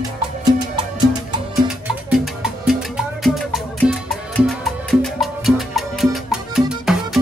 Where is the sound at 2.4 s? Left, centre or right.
Centre.